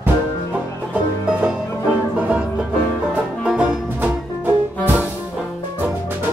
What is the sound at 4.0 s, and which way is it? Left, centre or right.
Music, right.